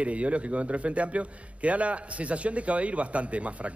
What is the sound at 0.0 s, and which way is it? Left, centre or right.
Speech, right.